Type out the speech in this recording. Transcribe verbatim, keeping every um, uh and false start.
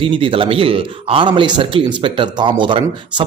Srinidhi தலைமையில் Anaimalai circle inspector Damodaran, sub.